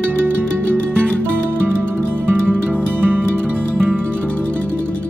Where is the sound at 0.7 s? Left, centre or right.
Left.